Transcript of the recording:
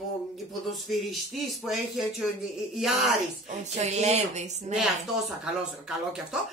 ποδοσφαιριστής που έχει έτσι η Άρης. Ο Σοϊλέδης, ναι. Ναι, αυτός, καλό, καλό και αυτό.